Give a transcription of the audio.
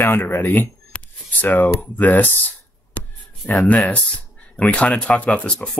Found already. So this and this, and we kind of talked about this before.